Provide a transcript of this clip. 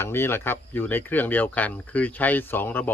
อย่างนี้แหละครับอยู่ในเครื่องเดียวกันคือใช้2ระบบ